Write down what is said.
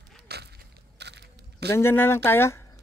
Hanggang dyan na lang tayo.